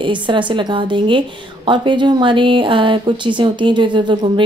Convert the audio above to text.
इस तरह से लगा देंगे। और फिर जो हमारी कुछ चीज़ें होती हैं जो इधर उधर घूम रही।